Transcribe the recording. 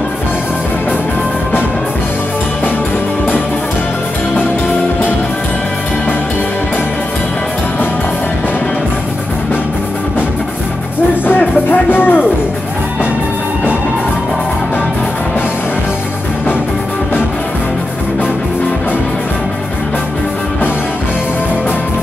Sue Smith, the kangaroo.